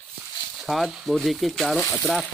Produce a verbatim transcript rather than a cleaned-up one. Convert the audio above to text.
खाद पौधे के चारों अतराफ।